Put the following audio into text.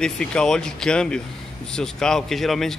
Verificar o óleo de câmbio dos seus carros, porque geralmente